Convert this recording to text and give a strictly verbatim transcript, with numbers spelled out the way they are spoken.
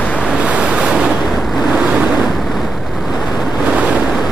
(no speech)